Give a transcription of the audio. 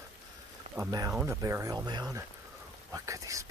A mound, a burial mound. What could these